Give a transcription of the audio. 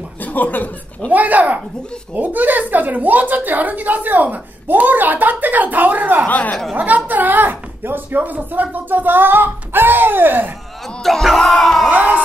お前だよ。僕ですか？僕ですかじゃね、もうちょっとやる気出せよお前。ボール当たってから倒れろ。分かったな。よし、今日こそストライク取っちゃうぞ。えい。